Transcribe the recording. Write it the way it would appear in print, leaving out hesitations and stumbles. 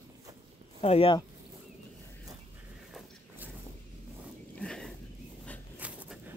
Oh yeah.